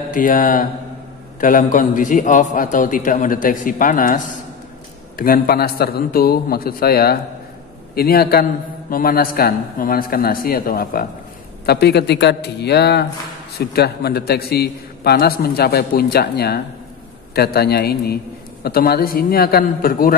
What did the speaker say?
Dia dalam kondisi off atau tidak mendeteksi panas, dengan panas tertentu maksud saya, ini akan memanaskan nasi atau apa. Tapi ketika dia sudah mendeteksi panas mencapai puncaknya, datanya ini, otomatis ini akan berkurang.